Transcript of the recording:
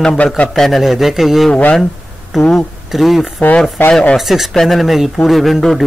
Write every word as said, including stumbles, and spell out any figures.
Number का panel है। देखें ये one two three four five और सिक्स पैनल में ये पूरे विंडो।